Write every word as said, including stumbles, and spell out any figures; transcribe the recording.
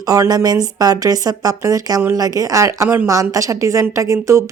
Ornaments বা dress up আপনাদের কেমন লাগে। আর আমার মানতাসার ডিজাইনটা কিন্তু।